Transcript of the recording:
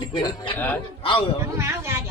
Máu ra.